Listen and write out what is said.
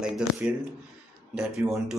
Like the field that we want to.